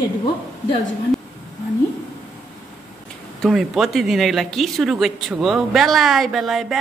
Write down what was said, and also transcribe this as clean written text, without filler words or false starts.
দিব, দেও জীবন পানি। তুমি প্রতিদিন এগুলা কি শুরু করছো গো? বেলায় বেলায়।